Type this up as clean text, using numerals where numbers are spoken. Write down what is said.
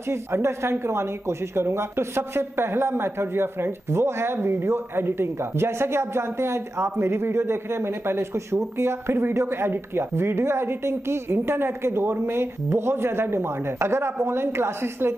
चीज अंडरस्टैंड करवाने की कोशिश करूंगा। तो सबसे पहला मेथड जो है फ्रेंड्स वो है वीडियो एडिटिंग का। जैसा कि आप जानते हैं, आप मेरी वीडियो देख रहे हैं, मैंने पहले इसको शूट किया, फिर वीडियो को एडिट किया। वीडियो एडिटिंग की इंटरनेट के दौर में बहुत ज्यादा डिमांड है। अगर आप ऑनलाइन क्लासेस लेते